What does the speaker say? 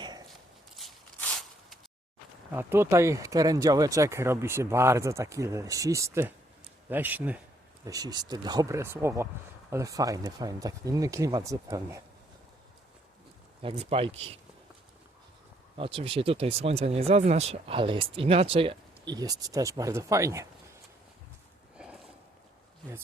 A tutaj teren działeczek robi się bardzo taki lesisty, leśny, lesisty, dobre słowo, ale fajny, fajny, taki inny klimat zupełnie. Jak z bajki. No, oczywiście tutaj słońca nie zaznasz, ale jest inaczej i jest też bardzo fajnie. Jezu.